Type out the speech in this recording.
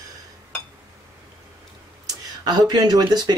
I hope you enjoyed this video.